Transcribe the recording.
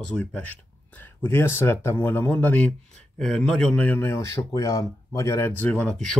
Az Újpest. Úgyhogy ezt szerettem volna mondani. Nagyon-nagyon-nagyon sok olyan magyar edző van, aki